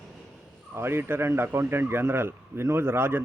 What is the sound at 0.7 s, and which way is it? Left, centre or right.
Speech, right.